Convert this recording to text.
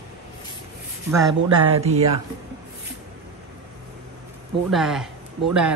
Về bộ đề thì bộ đề.